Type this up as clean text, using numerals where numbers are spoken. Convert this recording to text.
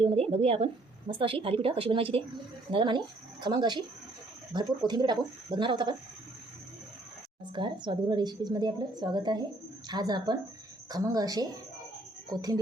व्हिडिओमध्ये बघूया आपण मस्त अशी थालीपीठं कशी बनवायची ते, नरम आणि खमंग अशी भरपूर कोथिंबीर टाकून बघणार आहोत आपण. नमस्कार, स्वादुगृह रेसिपीजमध्ये आपलं स्वागत आहे. आज आपण खमंग असे कोथिंबीर.